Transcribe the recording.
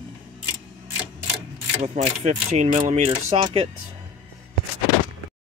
With my 15 millimeter socket.